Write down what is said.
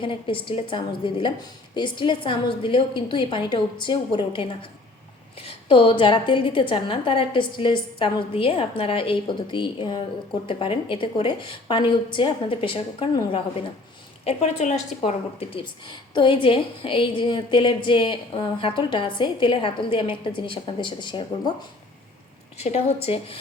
এখানে একটা স্টিলের চামচ দিয়ে দিলাম। তো স্টিলের চামচ দিলেও কিন্তু এই পানিটা উপচে উপরে ওঠে না। তো যারা তেল দিতে চান না তারা একটা স্টিলের চামচ দিয়ে আপনারা এই পদ্ধতি করতে পারেন, এতে করে পানি উপচে আপনাদের প্রেশার কুকার নোংরা হবে না। এরপরে চলে আসছি পরবর্তী টিপস। তো এই যে তেলের যে হাতলটা আছে, তেলের হাতল দিয়ে আমি একটা জিনিস আপনাদের সাথে শেয়ার করব। সেটা হচ্ছে